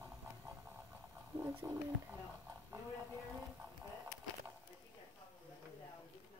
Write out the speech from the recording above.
Let me zoom in.